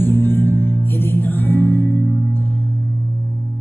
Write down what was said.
I din hand.